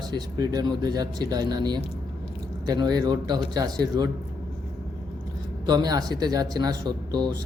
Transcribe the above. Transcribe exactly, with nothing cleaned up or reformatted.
স্পিডের মধ্যে যাচ্ছি ডায়না নিয়ে, কেন এই রোডটা হচ্ছে আশির রোড। তো আমি আশিতে যাচ্ছি না, সত্তর।